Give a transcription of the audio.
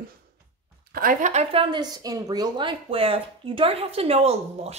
I found this in real life where you don't have to know a lot.